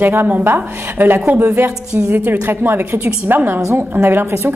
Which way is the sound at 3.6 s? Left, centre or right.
Right.